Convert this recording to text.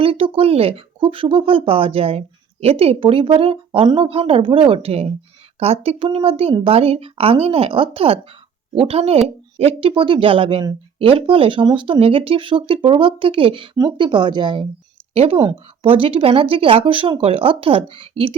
প্রজ্বলিত করলে খুব শুভ ফল পাওয়া যায়। এতে পরিবারের অন্ন ভাণ্ডার ভরে ওঠে। কার্তিক পূর্ণিমার দিন বাড়ির আঙিনায় অর্থাৎ উঠানে একটি প্রদীপ জ্বালাবেন। এর ফলে সমস্ত নেগেটিভ শক্তির প্রভাব থেকে মুক্তি পাওয়া যায় এবং পজিটিভ এনার্জিকে আকর্ষণ করে, অর্থাৎ।